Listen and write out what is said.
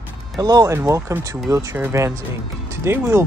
Hello and welcome to Wheelchair Vans Inc. Today we will